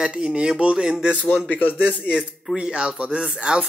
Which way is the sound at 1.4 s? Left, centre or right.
Left.